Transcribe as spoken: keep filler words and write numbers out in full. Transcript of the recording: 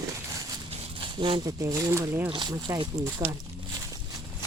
งานแต่แต่ก็ยังบ่แล้วดอกมาใส่ปุ๋ยก่อน